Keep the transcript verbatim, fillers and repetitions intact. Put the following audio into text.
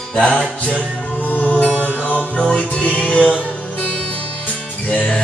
Ta chân buồn ôm nỗi tiếc.